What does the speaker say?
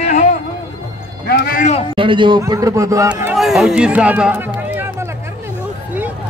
جو پٽ پهتو آ فوجي صاحب آ.